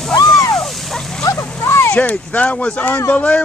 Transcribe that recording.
Jake, that was unbelievable.